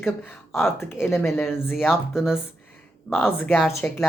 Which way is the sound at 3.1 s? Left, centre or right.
Left.